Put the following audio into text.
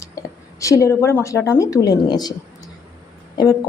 শিলের উপরে মশলাটা আমি তুলে নিয়েছি। এবার।